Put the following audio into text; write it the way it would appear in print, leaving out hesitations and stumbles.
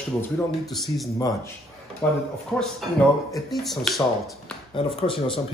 We don't need to season much, but of course, you know, it needs some salt. And of course, you know, some